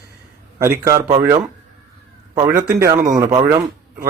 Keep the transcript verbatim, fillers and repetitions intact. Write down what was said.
അരിക്കാർ പവിഴം, പവിഴത്തിന്റെ ആണെന്ന് തോന്നുന്നു. പവിഴം.